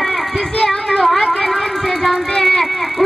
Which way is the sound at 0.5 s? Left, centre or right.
Left.